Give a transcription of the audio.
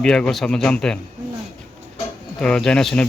বিয়া করছে আপনি জানতেন? না। তো জানা শুনে।